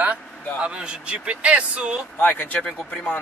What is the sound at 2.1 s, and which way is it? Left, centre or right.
Speech, left.